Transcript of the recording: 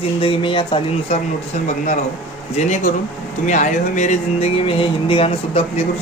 जिंदगी में या चालीनुसार नोटेशन बघणार आहोत, जेणेकरून तुम्ही आये हो मेरे जिंदगी में हे हिंदी गाणंसुद्धा प्ले करू.